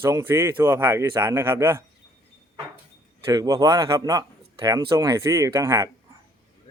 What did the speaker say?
ส่งฟรีทั่วภาคอีสานนะครับเด้อ ถือบ่พอนะครับเนาะแถมส่งให้ฟรีอีกต่างหาก